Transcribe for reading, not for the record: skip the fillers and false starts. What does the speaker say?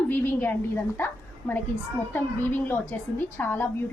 Weaving అండి. ఇదంతా మనకి మొత్తం వీవింగ్ లో వచ్చేసింది. చాలా బ్యూటిఫుల్.